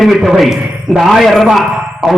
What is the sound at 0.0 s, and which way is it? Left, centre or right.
A man's voice, centre.